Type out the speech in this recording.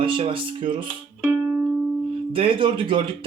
Yavaş yavaş sıkıyoruz. D4'ü gördükten